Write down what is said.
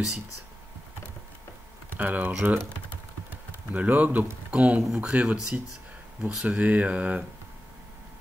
Site. Alors je me log. Donc quand vous créez votre site, vous recevez.